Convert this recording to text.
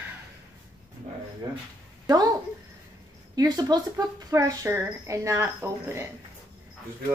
There you go. Don't. You're supposed to put pressure and not open it. Just be